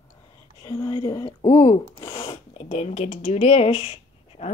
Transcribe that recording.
Should I do it? Ooh, I didn't get to do this.